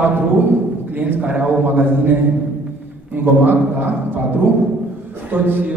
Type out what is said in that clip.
4 clienți care au magazine în Gomag, da? 4. Toți.